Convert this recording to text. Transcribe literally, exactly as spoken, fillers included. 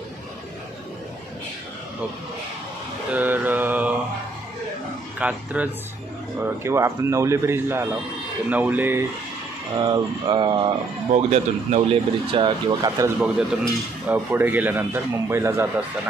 तर कात्रज किंवा आपण नवले ब्रिजला आलो तर नवले बोगद्यातून, नवले ब्रिजच्या किंवा कात्रज बोगद्यातून पुढे गेल्यानंतर मुंबईला जात असताना.